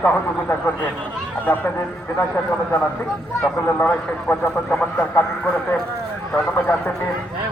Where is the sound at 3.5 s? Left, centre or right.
Centre.